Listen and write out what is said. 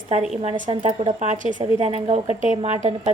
ఈ మనసంతా కూడా పాడు చేసే విధానంగా ఒకటే మాటను.